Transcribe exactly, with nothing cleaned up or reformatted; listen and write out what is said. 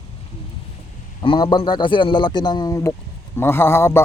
Ang mga bangka kasi ang lalaki ng buk, mahahaba.